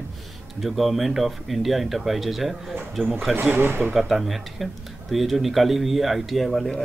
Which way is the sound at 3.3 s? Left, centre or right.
Right.